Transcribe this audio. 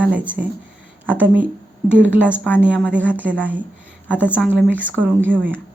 घालायचं आहे. आता मी 1.5 ग्लास पाणी यामध्ये घातलेलं आहे. आता चांगलं मिक्स करून घेऊया.